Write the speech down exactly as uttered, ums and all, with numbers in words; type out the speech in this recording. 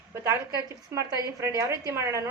ಇವತ್ತು ಹಾಗಲಕಾಯಿ ಚಿಪ್ಸ್ ಮಾಡ್ತಾ ಇದ್ದೀನಿ ಫ್ರೆಂಡ್. ಯಾವ ರೀತಿ ಮಾಡೋಣ.